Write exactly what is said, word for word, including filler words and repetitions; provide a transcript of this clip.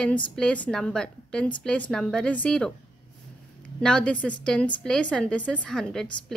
Tens place number. Tens place number is zero. Now this is tens place and this is hundreds place.